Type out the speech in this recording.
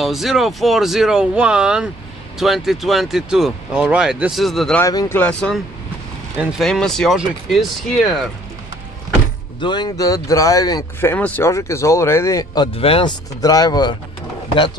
0401 2022. All right, this is the driving lesson, and famous Jožek is here doing the driving. Famous Jožek is already advanced driver. That